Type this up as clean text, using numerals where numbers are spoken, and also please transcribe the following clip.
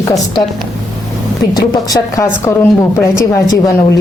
कष्टात पितृपक्षात खास करून भोपळ्याची भाजी बनवली.